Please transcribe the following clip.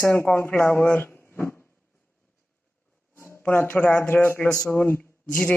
Cornflour, पुन्हा थोडं अद्रक, लसूण, जिरे.